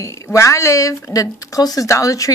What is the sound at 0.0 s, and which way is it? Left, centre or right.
Speech, left.